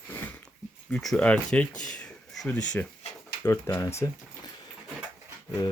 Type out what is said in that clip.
Üçü erkek, şu dişi. 4 tanesi.